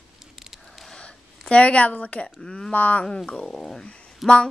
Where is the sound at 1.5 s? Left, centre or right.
Left.